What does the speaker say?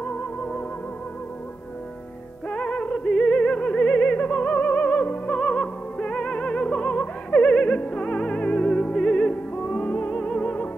Per dirli in vostra terra il ciel si fa.